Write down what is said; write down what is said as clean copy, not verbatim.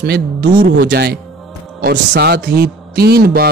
में दूर हो जाएं। और साथ ही 3 बार।